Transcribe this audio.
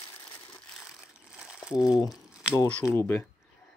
Cu două șurube.